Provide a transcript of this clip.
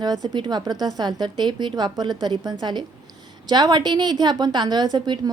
तांदळाचं पीठ वापरत असाल तर ते पीठ वापरलं तरी पण चालेल. ज्या वाटीने इथे आपण तांदळाचं पीठ